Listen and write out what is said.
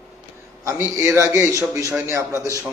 আমি এর আগে এইসব বিষয় নিয়ে আপনাদের সঙ্গে।